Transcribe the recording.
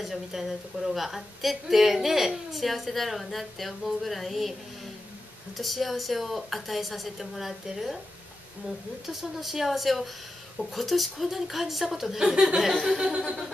ジオみたいなところがあってってね、幸せだろうなって思うぐらい、本当幸せを与えさせてもらってる。もう本当その幸せを今年こんなに感じたことないですね。